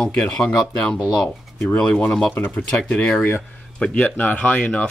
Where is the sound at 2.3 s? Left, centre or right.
Left.